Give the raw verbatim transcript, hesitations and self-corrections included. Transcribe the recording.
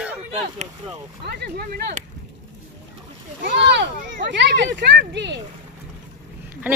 Professional throw. I was just warming up. Oh, yeah, you curved it.